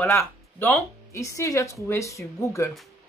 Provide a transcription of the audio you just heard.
Voilà. Donc, ici, j'ai trouvé sur Google.